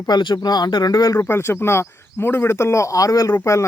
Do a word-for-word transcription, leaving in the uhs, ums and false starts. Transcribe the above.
రూపాయల చొప్పున, అంటే రెండు వేల రూపాయల చొప్పున మూడు విడతల్లో ఆరు వేల రూపాయలు.